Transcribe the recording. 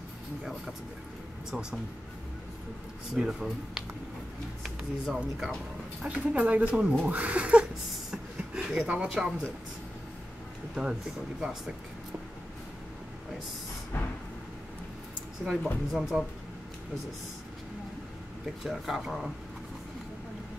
Okay, look at it there. It's awesome. It's beautiful. The Zowney camera. I actually think I like this one more. Yeah, it have a charm to it. It does. Take out the plastic. Nice. See the buttons on top? What's this? Picture, camera.